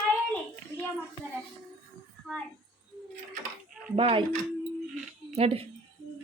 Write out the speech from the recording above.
ಹೇಳಿ, ವಿಡಿಯೋ ಮಾಡ್ತಾರೆ. ಹಾಯ್. ಬಾಯ್ ನಡ್ರಿ.